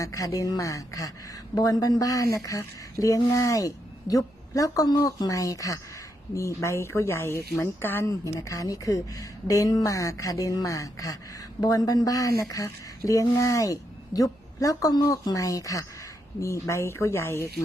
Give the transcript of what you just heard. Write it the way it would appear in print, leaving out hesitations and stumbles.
ค่ะเดนมาร์กค่ะ บอนบ้านๆนะคะ เลี้ยงง่าย ยุบแล้วก็งอกใหม่ค่ะ นี่ใบก็ใหญ่เหมือนกันนี่นะคะ นี่คือเดนมาร์กค่ะเดนมาร์กค่ะ บอนบ้านๆนะคะ เลี้ยงง่าย ยุบแล้วก็งอกใหม่ค่ะ นี่ใบก็ใหญ่